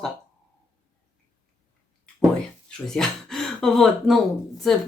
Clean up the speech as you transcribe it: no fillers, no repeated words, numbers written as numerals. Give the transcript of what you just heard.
Ой, щось я. Вот, ну, це.